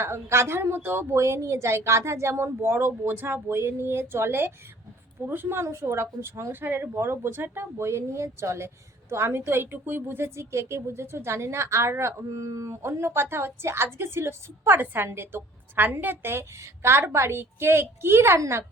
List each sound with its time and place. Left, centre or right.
0.0 s speech: right